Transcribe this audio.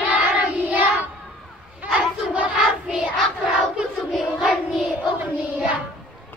العربية، أكتب حرفي، أقرأ كتبي، أغني أغنية.